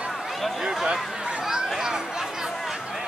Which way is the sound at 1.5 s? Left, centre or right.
Centre.